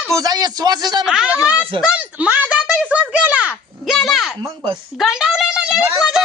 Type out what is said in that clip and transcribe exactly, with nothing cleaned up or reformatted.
तुझा विश्वासच नाही, मग तुला घेऊ कसं? आवाज तुम- माझा आता विश्वास गेला गेला. मग बस. गंडावलाय म्हणलं विश्वास.